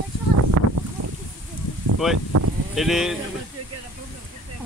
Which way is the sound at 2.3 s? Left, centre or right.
Right.